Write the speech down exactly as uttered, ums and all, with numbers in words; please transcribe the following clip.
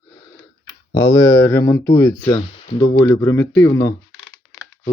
Але ремонтується доволі примітивно.